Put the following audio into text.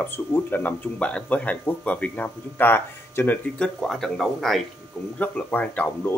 Xê Út là nằm chung bảng với Hàn Quốc và Việt Nam của chúng ta, cho nên cái kết quả trận đấu này cũng rất là quan trọng đối.